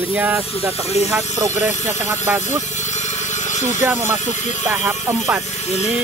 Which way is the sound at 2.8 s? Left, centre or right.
Left.